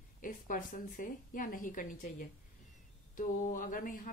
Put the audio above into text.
इस पर्सन से या नहीं करनी चाहिए। तो अगर मैं यहाँ